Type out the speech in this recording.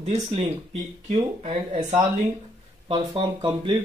This link PQ and SR link perform complete.